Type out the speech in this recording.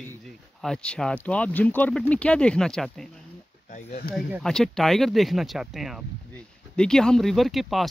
जी। अच्छा, तो आप जिम कॉर्बेट में क्या देखना चाहते हैं? टाइगर। अच्छा, टाइगर देखना चाहते हैं आप। जी। देखिए, हम रिवर के पास।